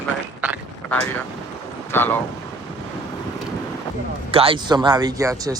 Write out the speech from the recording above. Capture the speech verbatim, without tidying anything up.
ચાલો ગાઈસ, અમે આવી ગયા છે.